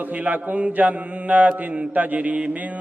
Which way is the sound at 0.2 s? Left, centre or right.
Right.